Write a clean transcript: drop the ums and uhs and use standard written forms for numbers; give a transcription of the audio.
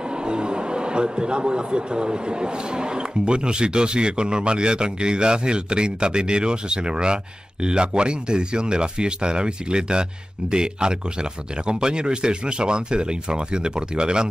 Y os esperamos en la fiesta de la bicicleta. Bueno, si todo sigue con normalidad y tranquilidad, el 30 de enero se celebrará la 40 edición de la Fiesta de la Bicicleta de Arcos de la Frontera. Compañero, este es nuestro avance de la información deportiva. Adelante.